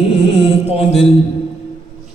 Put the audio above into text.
قبل.